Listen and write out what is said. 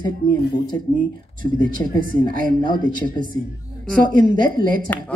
Me and voted me to be the chairperson. I am now the chairperson. So in that letter,